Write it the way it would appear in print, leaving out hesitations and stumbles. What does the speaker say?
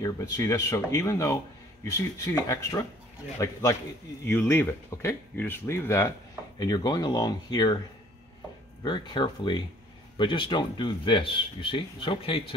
Here, but see this, so even though you see the extra, yeah. Like you leave it, okay? You just leave that, and you're going along here very carefully, but just don't do this, you see? It's okay.